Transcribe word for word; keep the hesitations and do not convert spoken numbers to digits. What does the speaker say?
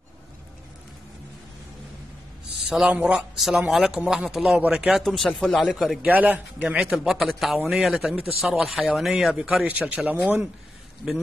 السلام ور... السلام عليكم ورحمة الله وبركاته. مساء الفل عليكم يا رجالة. جمعية البطل التعاونية لتنمية الثروة الحيوانية بقرية شلشلمون.